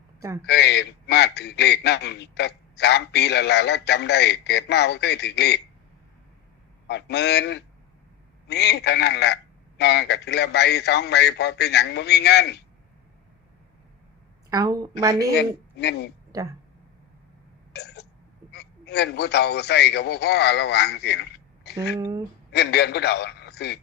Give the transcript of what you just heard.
จ้ะ เคยมาถืกเลขนำตั้ง 3 ปีแล้วล่ะ ลาวจำได้ เกิดมาบ่เคยถืกเลขฮอดหมื่น มีเท่านั้นล่ะ นอกนั้นก็ทีละใบสองใบ พอเป็นหยังบ่มีเงิน เอา บัดนี้ เงิน จ้ะ เงินผู้เฒ่าใช้ก็บ่พอ ระหว่างซี้ เงินเดือนผู้เฒ่าซื้อ